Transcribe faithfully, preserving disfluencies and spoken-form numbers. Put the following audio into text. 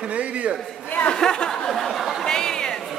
Canadian. Yeah. Canadian.